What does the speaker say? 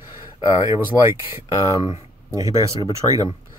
It was like he basically betrayed him.